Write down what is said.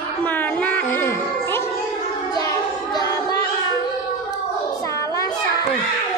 Mana jaba salasa.